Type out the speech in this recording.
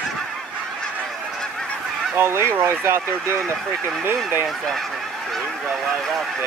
Oh, Leroy's out there doing the freaking moon dance out there. So we got live out there.